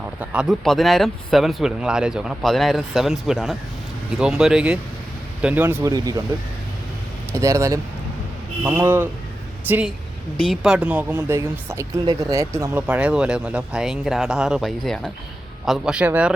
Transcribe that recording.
അവിടുത്തെ. അത് 10,000 7 സ്പീഡ്, നിങ്ങൾ ആലോചിച്ച് നോക്കണം. 10,000 7 സ്പീഡാണ്. ഇത് 9 രൂപയ്ക്ക് 21 സ്പീഡ് കിട്ടിയിട്ടുണ്ട്. ഇതായിരുന്നാലും നമ്മൾ ഇച്ചിരി ഡീപ്പായിട്ട് നോക്കുമ്പോഴത്തേക്കും സൈക്കിളിന്റെയൊക്കെ റേറ്റ് നമ്മൾ പഴയതുപോലെയൊന്നുമല്ല, ഭയങ്കര അടാറ് പൈസയാണ് അത്. പക്ഷേ വേറെ.